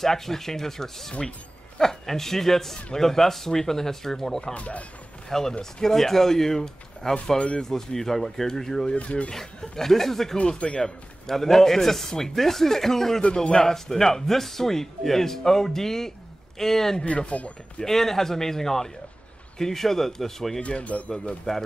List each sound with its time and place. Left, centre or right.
0.0 s a man's voice: centre
4.6 s speech: left
5.6 s a man's voice: centre
7.3 s speech: left
7.7 s a man's voice: centre
8.9 s speech: left
9.3 s a man's voice: centre
13.3 s a man's voice: left
13.6 s a man's voice: centre
17.3 s speech: left
17.8 s a man's voice: centre
20.6 s speech: left